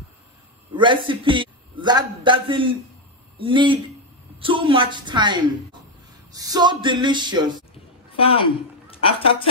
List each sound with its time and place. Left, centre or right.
0.7 s a man's voice: centre
3.3 s a sound: centre
8.2 s a woman's voice: centre